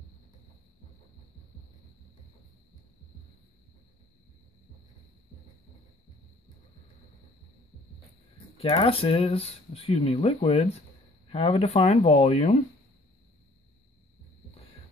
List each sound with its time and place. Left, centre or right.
8.5 s speech: centre